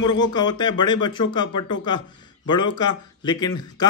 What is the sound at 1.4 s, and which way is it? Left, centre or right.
Speech, left.